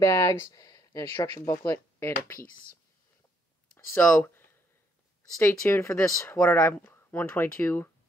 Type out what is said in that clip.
Bags, an instruction booklet, and a piece. So, stay tuned for this Waterdive 122.